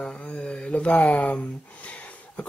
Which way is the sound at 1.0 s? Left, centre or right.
Left.